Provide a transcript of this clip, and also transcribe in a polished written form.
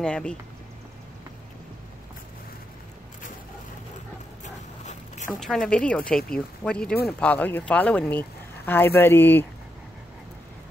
Abby? I'm trying to videotape you. What are you doing, Apollo? You're following me. Hi, buddy.